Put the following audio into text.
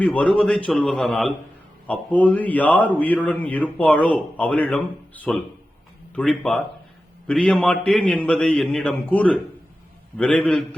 வருவதை சொல்வதனால் அப்போது யார் உயிருடன் இருப்பாளோ அவளிடம் சொல். துழிப்பா, பிரியமாட்டேன் என்பதை என்னிடம் கூறு. விரைவில்.